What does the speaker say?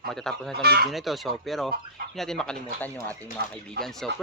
Matatapos na itong video na ito. So pero hindi natin makalimutan yung ating mga kaibigan. So